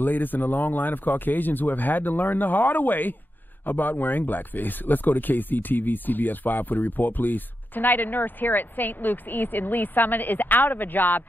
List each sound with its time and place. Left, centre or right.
0.0 s speech: left